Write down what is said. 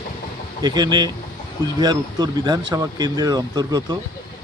এখানে কুচবিহার উত্তর বিধানসভা কেন্দ্রের অন্তর্গত।